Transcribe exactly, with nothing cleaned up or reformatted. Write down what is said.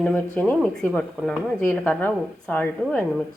ఎండుమిర్చిని మిక్సీ పట్టుకున్నాను. జీలకర్ర, సాల్ట్, ఎండుమిర్చి.